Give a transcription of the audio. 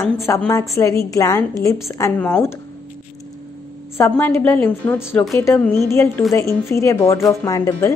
Submaxillary gland, lips and mouth. Submandibular lymph nodes located medial to the inferior border of mandible.